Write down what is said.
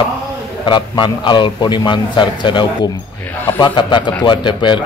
Ratman Alponiman Sarjana Hukum. Apa kata Ketua DPRD?